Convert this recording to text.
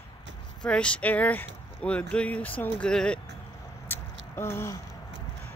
Fresh air will do you some good.